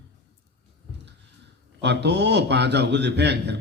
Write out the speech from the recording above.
ปะโถ ปลาเจ้าคือสิแพงแท้